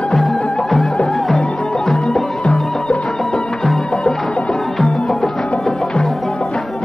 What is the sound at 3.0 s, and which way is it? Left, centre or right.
Music, centre.